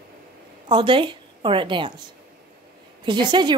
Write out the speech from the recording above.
All day or at dance? Because you said you